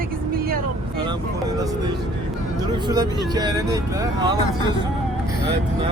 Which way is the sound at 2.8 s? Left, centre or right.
Centre.